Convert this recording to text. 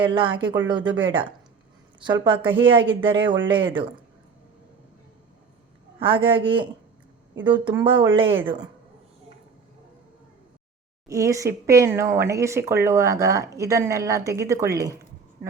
ಎಲ್ಲ ಹಾಕಿಕೊಳ್ಳುವುದು ಬೇಡ, ಸ್ವಲ್ಪ ಕಹಿಯಾಗಿದ್ದರೆ ಒಳ್ಳೆಯದು. ಹಾಗಾಗಿ ಇದು ತುಂಬ ಒಳ್ಳೆಯದು. ಈ ಸಿಪ್ಪೆಯನ್ನು ಒಣಗಿಸಿಕೊಳ್ಳುವಾಗ ಇದನ್ನೆಲ್ಲ ತೆಗೆದುಕೊಳ್ಳಿ.